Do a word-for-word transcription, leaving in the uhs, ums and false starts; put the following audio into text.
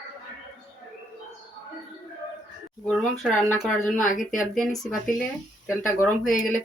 গরুর মাংস রান্না করার জন্য আগে তেল দিয়ে নিচ্ছি পাতিলে। তেলটা গরম হয়ে গেলে।